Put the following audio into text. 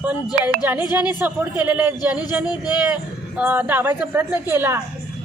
पण ज्याने ज्याने सपोर्ट केलेले आहे, ज्याने ज्याने ते दाबायचा प्रयत्न केला.